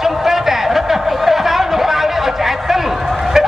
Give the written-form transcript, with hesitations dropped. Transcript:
ខ្ញុំត្រូវតែរឹតសើនំប៉ាវនេះឲ្យឆ្អែតសិន។